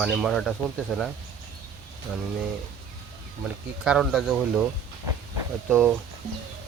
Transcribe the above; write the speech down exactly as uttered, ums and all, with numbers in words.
মানে মোটরটা চলতেছে না, মানে মানে কি কারণটা যে হলো হয়তো।